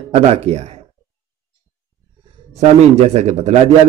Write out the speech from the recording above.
अदा किया है। सामीन, जैसा कि बतला दिया।